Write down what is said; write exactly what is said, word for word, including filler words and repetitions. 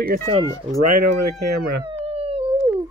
Put your thumb right over the camera.